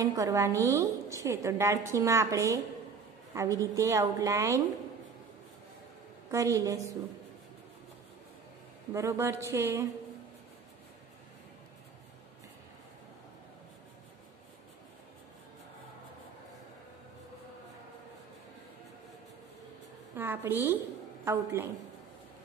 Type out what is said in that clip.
કરવાની છે. તો ડાળખીમાં આપણે આવી રીતે આઉટલાઈન કરી લેશું, બરોબર છે. આ આપણી આઉટલાઈન.